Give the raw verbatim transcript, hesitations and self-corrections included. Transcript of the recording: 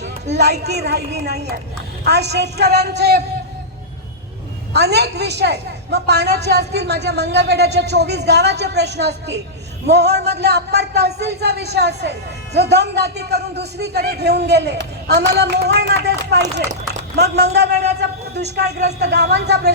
लायकी राहिली नाही आहे. आज शेतकऱ्यांचे अनेक विषय, मग पाण्याचे असतील, माझ्या मंगळवेढ्याच्या चोवीस गावाचे प्रश्न असतील, मोहोळमधल्या अप्पर तहसीलचा विषय असेल, जो दमदाटी करून दुसरीकडे घेऊन गेले, आम्हाला मोहोळमध्येच पाहिजे. मग मंगळवेढ्याचा दुष्काळग्रस्त गावांचा प्रश्न.